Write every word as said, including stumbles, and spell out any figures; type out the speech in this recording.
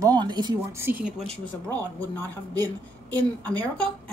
Bond, if you weren't seeking it when she was abroad, would not have been in America.